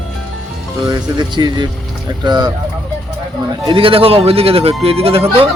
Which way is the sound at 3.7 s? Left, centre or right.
Right.